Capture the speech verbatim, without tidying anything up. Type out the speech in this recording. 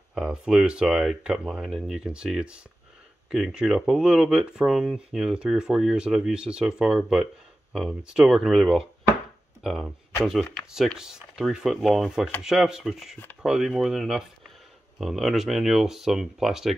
uh, flue, so I cut mine, and you can see it's getting chewed up a little bit from you know the three or four years that I've used it so far, but um, it's still working really well. Um, comes with six three foot long flexible shafts, which should probably be more than enough. On the owner's manual, some plastic.